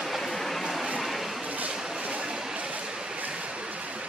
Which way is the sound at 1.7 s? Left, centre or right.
Centre.